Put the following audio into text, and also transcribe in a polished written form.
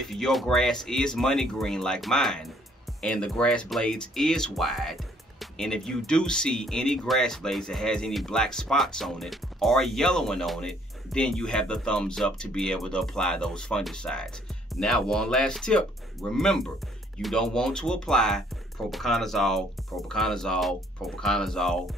If your grass is money green like mine, and the grass blades is wide, and if you do see any grass blades that has any black spots on it or yellowing on it, then you have the thumbs up to be able to apply those fungicides. Now, one last tip. Remember, you don't want to apply propiconazole, propiconazole, propiconazole,